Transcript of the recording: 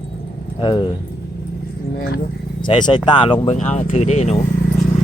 แม่นอยู่ ใส่สายตาลองเบิ่ง เอา ถือเด้หนู